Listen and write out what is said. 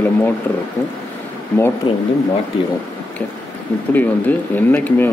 Motor இருக்கும், motor வந்து மாட்டிடும். Okay, இப்படி வந்து என்றைக்குமே.